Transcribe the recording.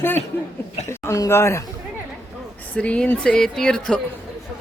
अंगारा श्रींचे तीर्थ.